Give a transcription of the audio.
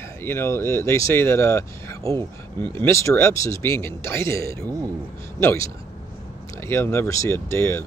You know, they say that, oh, Mr. Epps is being indicted. Ooh. No, he's not. He'll never see a day.